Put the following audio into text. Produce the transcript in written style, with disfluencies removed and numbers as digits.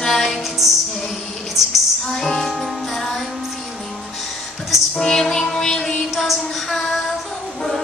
I could say it's excitement that I'm feeling, but this feeling really doesn't have a word.